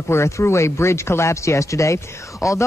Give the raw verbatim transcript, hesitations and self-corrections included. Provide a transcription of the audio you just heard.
Where a thruway bridge collapsed yesterday. Although